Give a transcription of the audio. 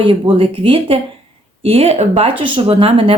Були квіти, і бачу, що вона мене